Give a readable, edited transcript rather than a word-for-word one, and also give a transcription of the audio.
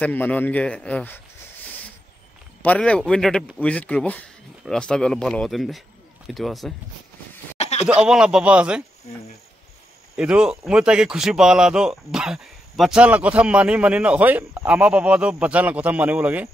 Manu khan ke parile winter te visit kuribo. Rasta bi olop bhal hobo time te. Etu ase. Etu Awang la baba ase. Etu moi tai ke khushi pa la toh bacha la kotha mani mani na hoi, ama baba toh bacha la kotha manibo lage.